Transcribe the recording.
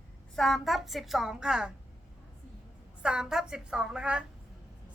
3/12ค่ะ 3/12นะคะ